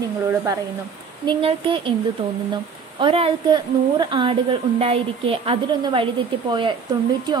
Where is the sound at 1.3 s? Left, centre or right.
Centre.